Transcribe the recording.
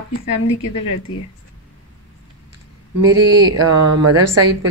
आपकी फैमिली किधर रहती है? मेरी मदर साइड पे।